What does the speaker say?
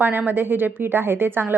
पाण्यामध्ये हे जे पीठ आहे ते चांगलं.